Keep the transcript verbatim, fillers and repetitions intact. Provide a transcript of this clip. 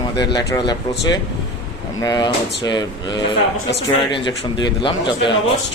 আমাদের ল্যাটারাল অ্যাপ্রোচে আমরা হচ্ছে স্টেরয়েড ইনজেকশন দিয়ে দিলাম যাতে।